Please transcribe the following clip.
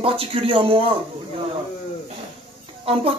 Particulier à moi. En